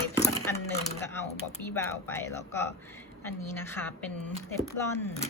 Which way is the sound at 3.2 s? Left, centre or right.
Centre.